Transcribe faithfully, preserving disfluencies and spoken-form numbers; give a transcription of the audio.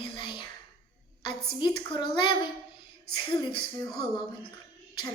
Лілея. А цвіт королеви схилив свою головоньку.